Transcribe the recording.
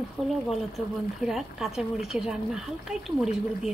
হলো বলো তো বন্ধুরা? কাঁচামরিচের রান্না, হালকা একটু মরিচ গুঁড়ো দিয়ে।